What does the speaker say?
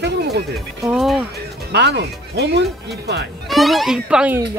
생으로 먹어도 돼요. 10,000원. 봄은 이빠이. 봄은 이빵이.